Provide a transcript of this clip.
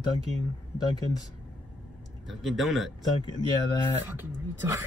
Dunkin's. Dunkin' Donuts. Dunkin', yeah, that. Fucking retard.